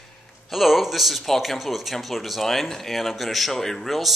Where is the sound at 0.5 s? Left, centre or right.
Centre.